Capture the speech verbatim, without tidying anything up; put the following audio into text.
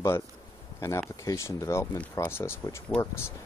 But an application development process which works.